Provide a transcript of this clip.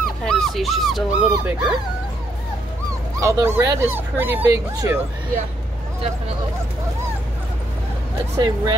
You can kind of see she's still a little bigger. Although Red is pretty big too. Yeah, definitely. I'd say Red.